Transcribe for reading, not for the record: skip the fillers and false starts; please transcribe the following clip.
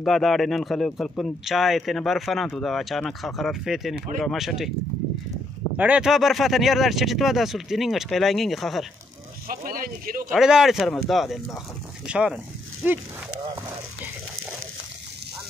داڑے نن خلکن چائے تینا برف ئنا تو دا اچانک خاخر ہرفے تینے پورا مش ٹی۔ اڑے تو برف آتن یار داڑے چٹی تو دا سل تننگ اٹ پھیلائنگنگ خاخر۔ اڑے داڑے سر مس دادے اللہ خلک ہشار نے۔